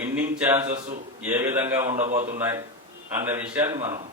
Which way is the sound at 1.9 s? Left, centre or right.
Right.